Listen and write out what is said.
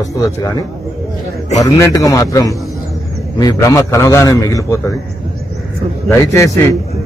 వస్తుందచ్చు, కానీ పర్మనెంట్ గా మాత్రం మీ భ్రమ కలగానే మిగిలిపోతుంది. దయచేసి.